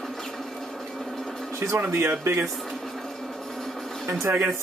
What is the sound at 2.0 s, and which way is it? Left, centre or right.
Speech, right.